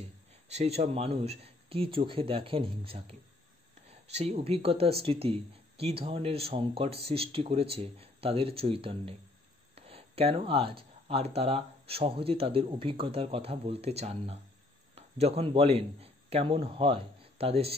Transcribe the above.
সেই সব মানুষ কি চোখে দেখেন হিংসাকে? সেই অভিজ্ঞতার স্মৃতি কী ধরনের সংকট সৃষ্টি করেছে তাদের চৈতন্যে? কেন আজ আর তারা সহজে তাদের অভিজ্ঞতার কথা বলতে চান না? যখন বলেন কেমন হয় তাদের?